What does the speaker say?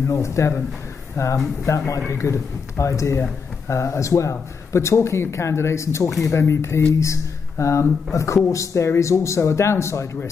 North Devon. That might be a good idea as well. But talking of candidates and talking of MEPs, of course there is also a downside risk.